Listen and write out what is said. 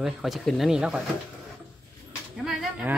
ເວີຍ ຂ້ອຍຊິຂຶ້ນອັນນີ້ແລ້ວຂ້ອຍ.